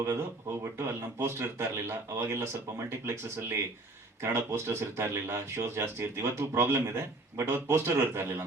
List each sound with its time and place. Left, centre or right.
0.6 s speech: right